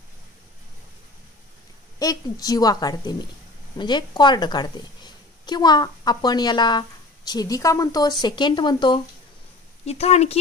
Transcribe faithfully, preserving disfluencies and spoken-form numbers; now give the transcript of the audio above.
एक जीवा काढते मी, म्हणजे कॉर्ड काढते, किंवा आपण याला छेदिका म्हणतो, सेकंट म्हणतो. इथं आणखी.